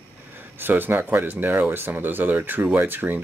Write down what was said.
So it's not quite as narrow as some of those other true widescreen